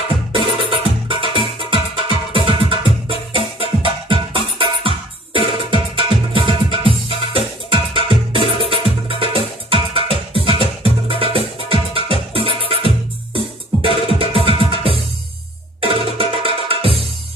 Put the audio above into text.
(no speech)